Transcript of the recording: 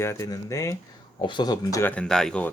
되는데 없어서 문제가 된다. 이거.